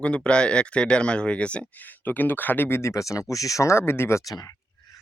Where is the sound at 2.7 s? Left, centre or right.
Left.